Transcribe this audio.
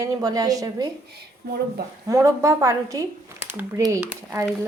বলে আশরাফি? মোরব্বা। মোরব্বা পাউরুটি, ব্রেড। আর এগুলো।